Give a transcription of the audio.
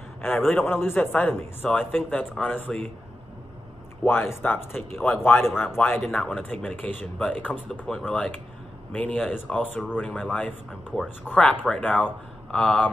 And I really don't want to lose that side of me. So I think that's honestly why I stopped taking, like why I did not want to take medication. But it comes to the point where like mania is also ruining my life. I'm poor as crap right now.